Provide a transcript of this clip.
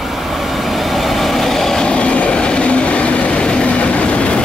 (no speech)